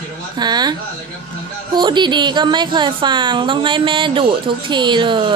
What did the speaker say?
ฮะ พูดดีๆก็ไม่เคยฟังต้องให้แม่ดุทุกทีเล